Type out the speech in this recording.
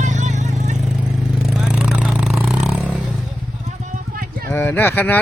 เออ น่าขนาด